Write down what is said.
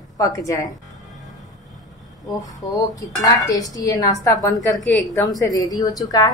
पक जाए। ओहो, कितना टेस्टी ये नाश्ता बन करके एकदम से रेडी हो चुका है।